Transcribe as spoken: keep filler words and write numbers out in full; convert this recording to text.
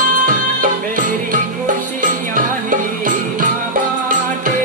मेरी खुशियाँ ही ना बांटे।